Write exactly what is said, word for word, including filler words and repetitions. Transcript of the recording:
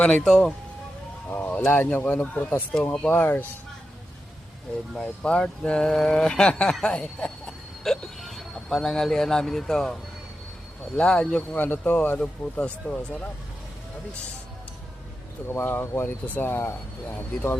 Na ito. Oh, wala niyo kung anong prutas to, mga pars. With my partner. Ang panangalian namin dito. Wala niyo kung ano to, anong prutas to. Sarap. Tamis. Ito ka makakakuha dito sa, yan, dito kami.